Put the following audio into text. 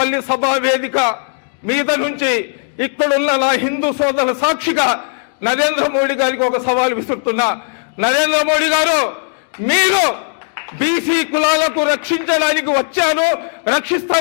మళ్ళీ సభా వేదిక మీద నుంచి ఇక్కడున్న నా హిందూ సోదరుల సాక్షిగా నరేంద్ర మోడీ గారికి ఒక సవాల్ విసురుతున్నా. నరేంద్ర మోడీ గారు, మీరు బీసీ కులాలకు రక్షించడానికి వచ్చాను, రక్షిస్తాను.